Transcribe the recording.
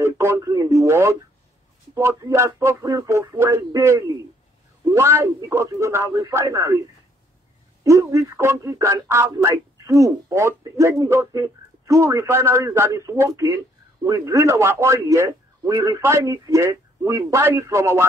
Country in the world, but we are suffering for fuel daily. Why? Because we don't have refineries. If this country can have like two, or let me just say two refineries that is working, we drill our oil here, we refine it here, we buy it from our